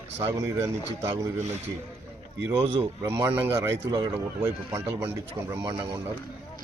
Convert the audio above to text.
సాగునీరు అందించి, తాగునీరు అందించి ఈరోజు బ్రహ్మాండంగా రైతులు అక్కడ ఒకవైపు పంటలు పండించుకొని బ్రహ్మాండంగా ఉన్నారు.